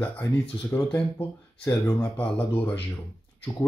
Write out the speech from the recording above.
A inizio secondo tempo serve una palla d'oro a Giroud.